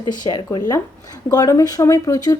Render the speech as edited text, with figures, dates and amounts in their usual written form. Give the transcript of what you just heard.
Share করলাম। গরমের সময় প্রচুর।